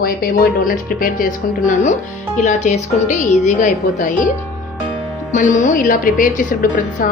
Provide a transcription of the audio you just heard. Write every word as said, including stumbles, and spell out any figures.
వైపు ఏమో donuts prepare చేసుకుంటున్నాను. ఇలా చేసుకుంటే ఈజీగా అయిపోతాయి. మనము ఇలా ప్రిపేర్ చేసేటప్పుడు ప్రతిసారి.